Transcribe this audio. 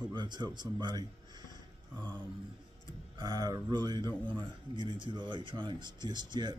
Hope that's helped somebody. I really don't want to get into the electronics just yet.